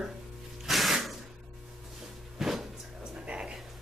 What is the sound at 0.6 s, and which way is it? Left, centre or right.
Music, centre.